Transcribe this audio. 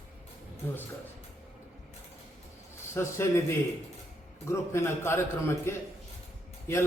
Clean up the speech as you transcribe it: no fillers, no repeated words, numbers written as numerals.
ನಮಸ್ಕಾರ. ಸಸ್ಯನಿಧಿ ಗ್ರೂಪಿನ ಕಾರ್ಯಕ್ರಮಕ್ಕೆ ಎಲ್ಲ.